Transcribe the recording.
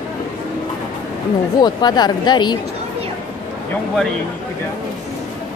Ну вот, подарок дари. Днем варенье тебя.